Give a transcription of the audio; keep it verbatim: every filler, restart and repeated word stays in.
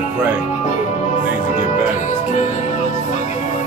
Pray. Things will get better.